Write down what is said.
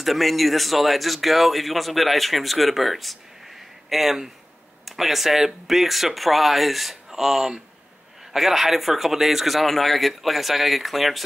The menu, this is all that. Just go. If you want some good ice cream, just go to Burt's. And like I said, big surprise. I gotta hide it for a couple days because I don't know. I gotta get, like I said, I gotta get clearance.